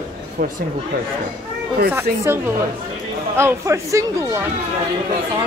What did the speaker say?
For a single coaster. For a single silver one. Oh, for a single one.